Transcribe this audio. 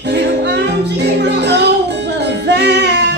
Now I'm over that.